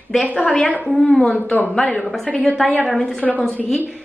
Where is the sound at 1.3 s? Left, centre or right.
Left.